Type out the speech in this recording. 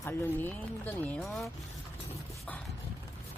관련이 힘드네요.